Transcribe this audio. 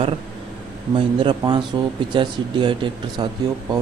Mahindra 585 DI tractor साथियों।